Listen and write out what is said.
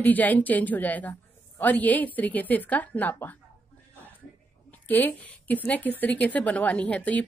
Design change हो जाएगा। और ये इस तरीके से इसका नापा के किसने किस तरीके से बनवानी है। तो ये।